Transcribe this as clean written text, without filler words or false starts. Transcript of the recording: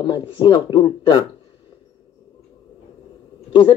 Matière tout le temps. Eza.